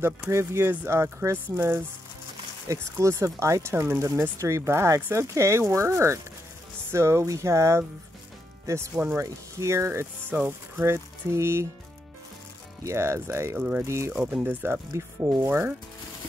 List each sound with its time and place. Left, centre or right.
0.0 s speech: right
12.8 s speech: right
13.6 s speech: centre
13.8 s speech: right